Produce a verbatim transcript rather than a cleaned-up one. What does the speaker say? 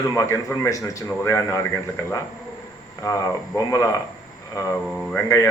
మాకు ఇన్ఫర్మేషన్ వచ్చింది ఉదయాన్నే ఆరు గంటలకల్లా ఆ, బొమ్మల ఆ, వెంగయ్య.